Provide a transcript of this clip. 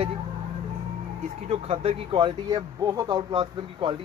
जी। इसकी जो खद्दर की क्वालिटी है बहुत आउट क्लास किस्म की क्वालिटी।